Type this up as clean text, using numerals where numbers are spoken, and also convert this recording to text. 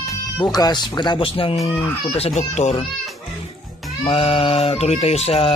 Bukas, pagkatapos ng punta sa doktor, matuloy tayo sa